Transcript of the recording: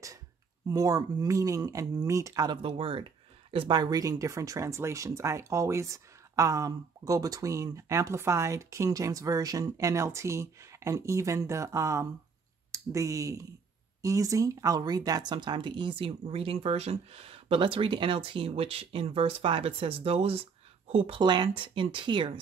more meaning and meat out of the word, is by reading different translations. I always go between Amplified, King James Version, NLT, and even the Easy. I'll read that sometime, the Easy Reading Version. But let's read the NLT, which in verse 5, it says, those who plant in tears.